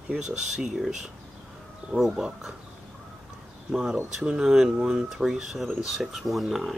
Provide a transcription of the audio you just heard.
Here's a Sears Roebuck model 29137619.